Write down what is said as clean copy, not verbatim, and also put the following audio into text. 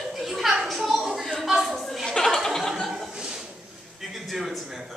You have control over your muscles, Samantha. You can do it, Samantha.